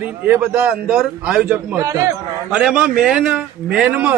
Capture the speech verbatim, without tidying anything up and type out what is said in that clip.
એ બધા અંદર આયોજકમાં હતા અને એમાં મેન મેનમાં.